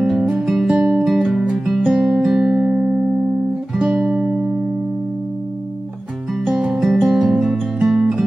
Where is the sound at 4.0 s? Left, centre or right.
Right.